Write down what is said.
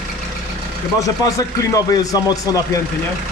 Chyba że pasek klinowy jest za mocno napięty, nie?